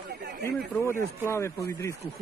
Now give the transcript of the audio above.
І ми проводимо сплави по відрізку.